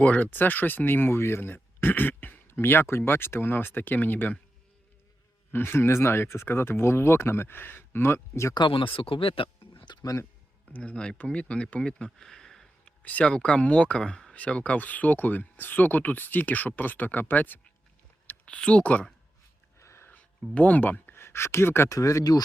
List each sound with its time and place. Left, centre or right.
0.0 s speech: centre
5.5 s speech: left
8.5 s speech: left
9.7 s a sound: left
10.7 s speech: centre
13.0 s speech: centre
19.8 s a sound: left
20.5 s speech: centre
21.9 s speech: left